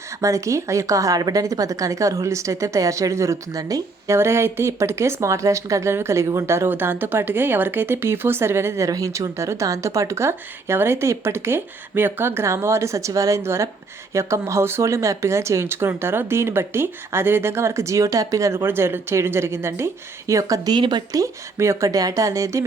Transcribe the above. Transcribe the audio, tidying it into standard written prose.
మనకి ఆ యొక్క ఆడబిడ్డ నిధి పథకానికి అర్హుల లిస్ట్ అయితే తయారు చేయడం జరుగుతుందండి. ఎవరైతే ఇప్పటికే స్మార్ట్ రేషన్ కార్డులు అనేవి కలిగి ఉంటారో, దాంతోపాటుగా ఎవరికైతే P4 survey అనేది నిర్వహించి ఉంటారో, దాంతోపాటుగా ఎవరైతే ఇప్పటికే మీ యొక్క గ్రామ వార్డు సచివాలయం ద్వారా ఈ యొక్క house hold mapping అనేది చేయించుకుని ఉంటారో, దీన్ని బట్టి అదేవిధంగా మనకి జియో ట్యాపింగ్ అనేది కూడా చేయడం జరిగిందండి. ఈ యొక్క దీన్ని బట్టి మీ యొక్క డేటా అనేది.